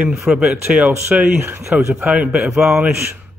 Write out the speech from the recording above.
In for a bit of TLC, coat of paint, a bit of varnish.